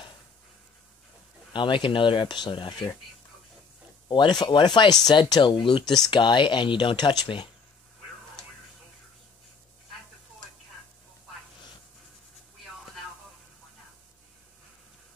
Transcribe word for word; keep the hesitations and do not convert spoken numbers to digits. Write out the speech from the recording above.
I'll make another episode after. What if, what if I said to loot this guy and you don't touch me? At the forward camp for fighting. We are on our own for now.